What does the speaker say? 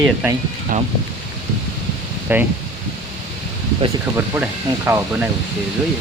ત્યાં આમ ત્યાં પછી ખબર પડે હું ખાવા બનાવ્યું છે, જોઈએ.